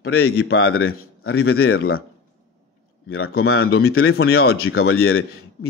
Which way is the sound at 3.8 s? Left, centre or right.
Left.